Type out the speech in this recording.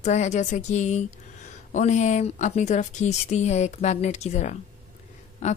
है जैसे कि उन्हें अपनी तरफ खींचती है एक मैग्नेट की तरह।